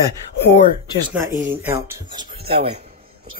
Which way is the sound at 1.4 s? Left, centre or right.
Centre.